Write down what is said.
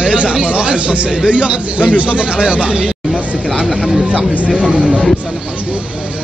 هيزع مراحل تصعيديه لم يتفق عليها بعد. المنسق العام لحملة سحب الثقة من النقيب سامح عاشور.